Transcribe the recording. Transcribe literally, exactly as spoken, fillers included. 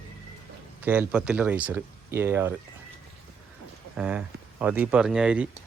കേൽപ്പത്തിലെ razor A R. അത് ഈ പറഞ്ഞ മാതിരി.